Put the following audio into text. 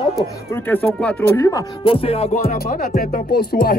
Porque são quatro rimas, você agora, mano, até tampou sua.